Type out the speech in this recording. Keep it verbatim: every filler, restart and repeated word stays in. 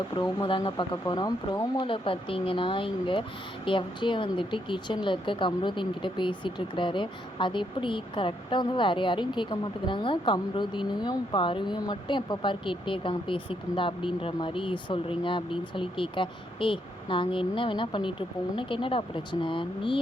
Promo தாங்க பார்க்க போகிறோம். ப்ரோமோவில் பார்த்தீங்கன்னா இங்கே எஃப்ஜே வந்துட்டு கிச்சனில் இருக்க கம்ருதீன் கிட்ட பேசிகிட்டு இருக்கிறாரு. அது எப்படி கரெக்டாக வந்து வேறு யாரையும் கேட்க மாட்டேங்கிறாங்க, கம்ருதீனையும் பாருவையும் மட்டும் எப்போ பாரு கேட்டே இருக்காங்க பேசிகிட்டு இருந்தா அப்படின்ற மாதிரி சொல்கிறீங்க அப்படின்னு சொல்லி கேட்க, ஏய் நாங்கள் என்ன வேணால் பண்ணிகிட்ருப்போம், உனக்கு என்னடா பிரச்சனை, நீ?